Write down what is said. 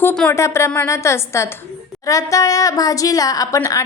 खूप मोठ्या प्रमाणात असतात. रताळ्या भाजीला आपण.